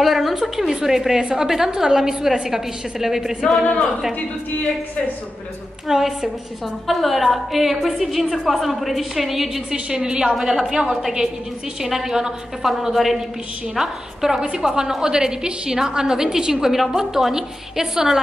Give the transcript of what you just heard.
Allora, non so che misura hai preso. Vabbè, tanto dalla misura si capisce se li avevi presi per me o No, no, no, per te. Tutti XS ho preso. No, S questi sono. Allora, questi jeans qua sono pure di Shein. Io i jeans di Shein li amo ed è la prima volta che i jeans di Shein arrivano e fanno un odore di piscina. Però questi qua fanno odore di piscina, hanno 25.000 bottoni e sono la